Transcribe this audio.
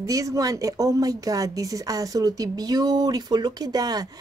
This one, oh my god, this is absolutely beautiful. Look at that.